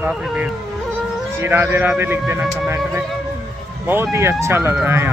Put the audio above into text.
काफ़ी भीड़। श्री राधे राधे लिख देना कमेंट में। बहुत ही अच्छा लग रहा है यहाँ।